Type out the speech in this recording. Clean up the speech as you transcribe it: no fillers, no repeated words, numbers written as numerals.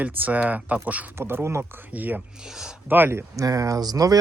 Це також в подарунок є. Далі, з новин.